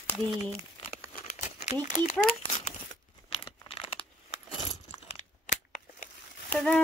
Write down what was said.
The Beekeeper. Ta-da!